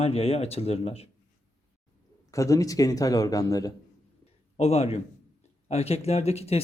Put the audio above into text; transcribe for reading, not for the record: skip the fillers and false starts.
Ovaria'ya açılırlar. Kadın iç genital organları. Ovaryum. Erkeklerdeki